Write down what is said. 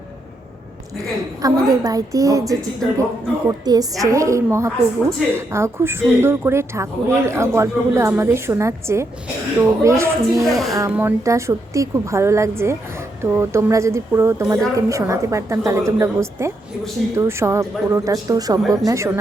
আমাদের বাড়িতে যে কীর্তন করতে এসছে এই মহাপ্রভু, খুব সুন্দর করে ঠাকুরের গল্পগুলো আমাদের শোনাচ্ছে। তো বেশ শুনে মনটা সত্যিই খুব ভালো লাগছে। তো তোমরা যদি পুরো তোমাদেরকে আমি শোনাতে পারতাম তাহলে তোমরা বুঝতে, কিন্তু সব পুরোটা তো সম্ভব না শোনা।